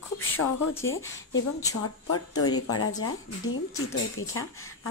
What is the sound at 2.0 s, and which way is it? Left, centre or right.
Speech, left.